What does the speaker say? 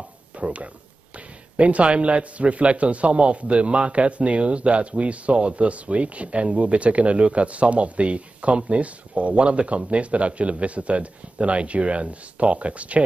Program. Meantime, let's reflect on some of the market news that we saw this week, and we'll be taking a look at some of the companies, or one of the companies that actually visited the Nigerian Stock Exchange.